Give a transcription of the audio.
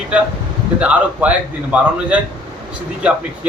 যাতে আরও কয়েকদিন বাড়ানো যায় সেদিকে আপনি খেয়াল।